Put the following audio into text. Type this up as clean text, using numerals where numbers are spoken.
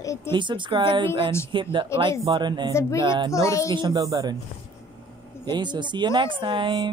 Please subscribe and hit the like button and the notification bell button. Okay, so see you next time.